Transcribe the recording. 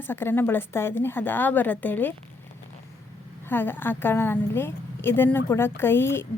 ಸಕ್ಕರೆನ ಬಳಸ್ತಾ ಇದ್ದೀನಿ, ಹದಾ ಬರುತ್ತೆ ಹೇಳಿ. ಹಾಗೆ ಆ ಕಾರಣ ನಾನಿಲ್ಲಿ ಇದನ್ನು ಕೂಡ ಕೈ.